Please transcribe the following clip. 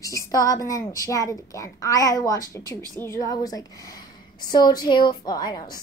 She stopped and then she had it again. I had watched the two seizures. I was like so terrified. I was